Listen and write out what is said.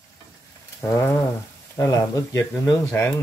Đó, nó làm ức vịt nó nướng sẵn.